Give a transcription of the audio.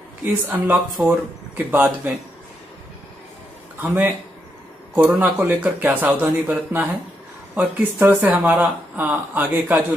कि इस अनलॉक 4 के बाद में हमें कोरोना को लेकर क्या सावधानी बरतना है और किस तरह से हमारा आगे का जो।